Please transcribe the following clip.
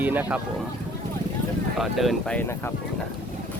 นะครับผม ก็เดินไปนะครับผมนะ